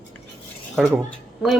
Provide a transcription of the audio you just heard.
కడుకో.